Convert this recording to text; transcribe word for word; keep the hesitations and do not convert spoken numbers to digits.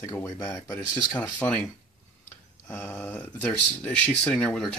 They go way back, but it's just kind of funny. Uh, there's she's sitting there with her.